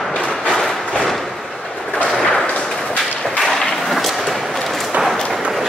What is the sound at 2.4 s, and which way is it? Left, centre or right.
Artillery fire, left.